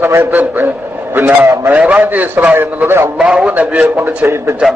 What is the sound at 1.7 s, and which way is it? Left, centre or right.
A man's voice, right.